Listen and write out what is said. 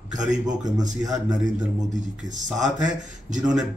गरीबों के मसीहा नरेंद्र मोदी जी के साथ है, जिन्होंने।